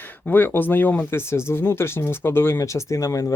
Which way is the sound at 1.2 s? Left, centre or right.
Left.